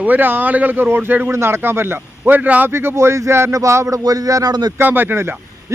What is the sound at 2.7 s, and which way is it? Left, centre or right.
A man's voice, right.